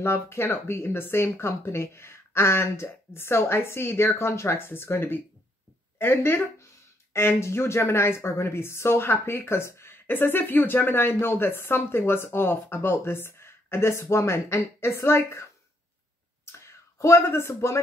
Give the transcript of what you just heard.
Love cannot be in the same company. And so I see their contracts is going to be ended. And you Geminis are going to be so happy because it's as if you Gemini know that something was off about this woman. And it's like whoever this woman